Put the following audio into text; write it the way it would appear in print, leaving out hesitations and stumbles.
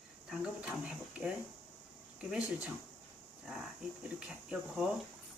단 거부터 한번 해볼게. 이렇게 매실청. 자, 이렇게 넣고.